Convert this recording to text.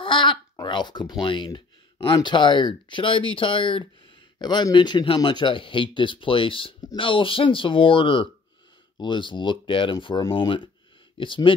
Ralph complained. I'm tired. Should I be tired? Have I mentioned how much I hate this place? No sense of order. Liz looked at him for a moment. It's